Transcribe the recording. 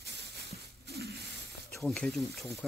저건 개 좀, 저건.